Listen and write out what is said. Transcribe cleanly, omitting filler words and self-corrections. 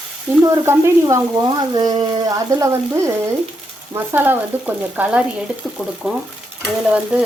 இன்னொரு கம்பெனி வாங்குவோம், அதில் வந்து மசாலா வந்து கொஞ்சம் கலர் எடுத்து கொடுக்கும். இதில் வந்து.